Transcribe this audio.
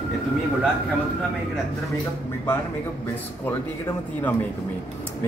එතුමිය ගොඩාක් කැමති වුණා මේකට. ඇත්තට මේක මේ බලන්න, මේක බෙස්ට් ක්වොලිටි එකටම තියෙනවා මේක මේ.